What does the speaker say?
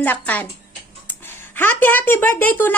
Bulacan. Happy, happy birthday to